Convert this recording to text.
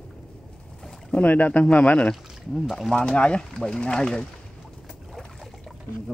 អូនដាក់តាំងមកបានណា ដាក់ប្រហែលថ្ងៃ3ថ្ងៃហើយ។